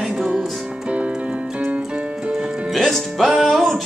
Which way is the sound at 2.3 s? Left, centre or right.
Centre.